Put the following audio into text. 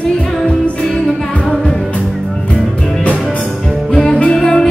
Young, sing about it. Yeah, you don't.